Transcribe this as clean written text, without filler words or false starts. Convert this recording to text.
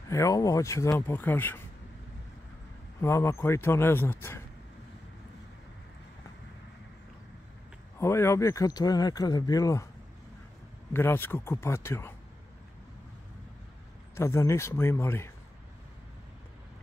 E, ovo hoću da vam pokažem. Vama koji to ne znate. Ovaj objekat, to je nekada bilo gradsko kupatilo. Tada nismo imali.